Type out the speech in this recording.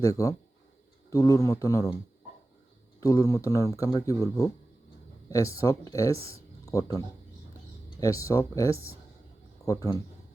দেখো, তুলোর মতো নরম। তুলোর মতো নরমকে আমরা কি বলবো? As soft as cotton, as soft as cotton.